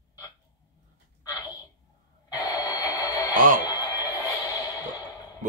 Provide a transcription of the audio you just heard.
Oh.